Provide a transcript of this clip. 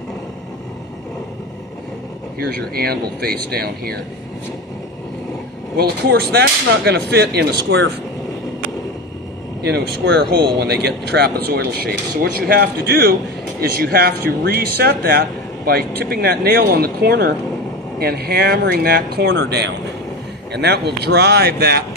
Here's your anvil face down here. Well, of course, that's not going to fit in a square hole when they get trapezoidal shape. So what you have to do is you have to reset that by tipping that nail on the corner and hammering that corner down. And that will drive that.